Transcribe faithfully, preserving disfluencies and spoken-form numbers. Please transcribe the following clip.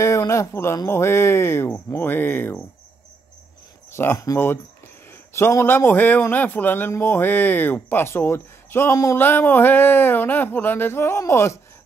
Né, fulano? Morreu, morreu. Só outro. Sua mulher morreu, né, fulano? Ele morreu. Passou outro. Sua mulher morreu, né, fulano? Ele falou, ô moço,